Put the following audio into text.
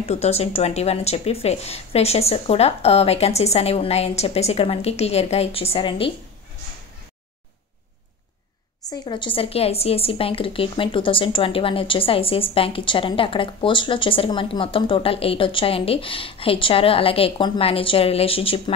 2021 అని చెప్పి ఫ్రెషర్స్ కూడా వేకెన్సీస్ అనేవి ఉన్నాయని చెప్పేసి ఇక్కడ మనకి క్లియర్గా ఇచ్చేసారండి. సో ఇక్కడ వచ్చేసరికి ICICI bank recruitment 2021 వచ్చేసి ఐసిఐసిఐ బ్యాంక్ ఇచ్చారండి. అక్కడ పోస్టులు వచ్చేసరికి మనకి మొత్తం టోటల్ 8 వచ్చాయండి. హెచ్ఆర్, అలాగే account manager, relationship.